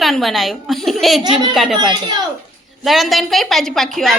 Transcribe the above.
બનાવ્યું? એ જીભ કાઢે પાછો. દળન તને કઈ પાછી પાખીઓ આવે?